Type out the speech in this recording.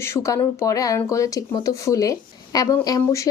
শুকানোর পরে আয়রন করলে ঠিকমতো ফুলে। এবং এমবসের।